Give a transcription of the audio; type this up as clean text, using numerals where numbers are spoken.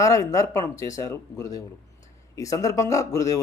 విందార్పణం చేశారు గురుదేవులు. ఈ సందర్భంగా గురుదేవులు.